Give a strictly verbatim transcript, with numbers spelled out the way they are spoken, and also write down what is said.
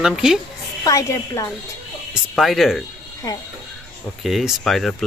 নাম কি? Spider plant. Spider? হ্যাঁ। ওকে, স্পাইডার।